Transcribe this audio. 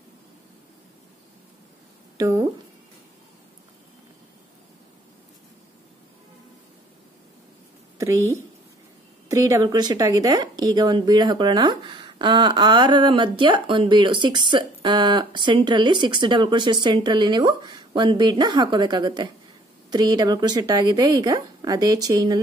2 3 3 double crochet ಆಗಿದೆ. ಈಗ ಒಂದು ಬೀಡ್ ಹಾಕೊಳ್ಳೋಣ. ಆರರ ಮಧ್ಯ ಒಂದು ಬೀಡು, 6 ಸೆಂಟ್ರಲ್ಲಿ, 6 ಡಬಲ್ ಕ್ರೋಶೆಟ್ ಸೆಂಟ್ರಲ್ಲಿ ನೀವು ಒಂದು ಬೀಡ್ನ ಹಾಕೋಬೇಕಾಗುತ್ತೆ. 3 ಡಬಲ್ ಕ್ರೋಶೆಟ್ ಆಗಿದೆ. ಈಗ ಅದೇ ಚೈನ್ ಅಲ್ಲಿ.